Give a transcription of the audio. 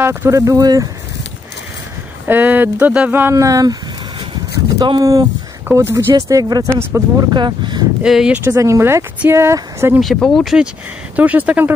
Które były dodawane w domu koło 20, jak wracam z podwórka, jeszcze zanim lekcje, zanim się pouczyć. To już jest tak naprawdę.